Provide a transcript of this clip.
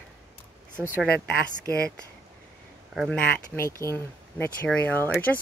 Some sort of basket or mat making material, or just